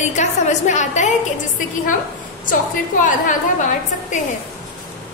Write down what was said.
तरीका समझ में आता है कि जिससे कि हम चॉकलेट को आधा आधा बांट सकते हैं?